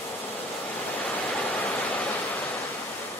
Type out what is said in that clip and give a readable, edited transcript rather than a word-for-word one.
(no speech)